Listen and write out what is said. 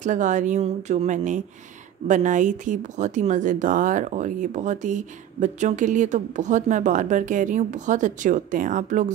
लगा रही हूँ जो मैंने बनाई थी, बहुत ही मज़ेदार। और ये बहुत ही बच्चों के लिए तो बहुत, मैं बार बार कह रही हूँ, बहुत अच्छे होते हैं। आप लोग।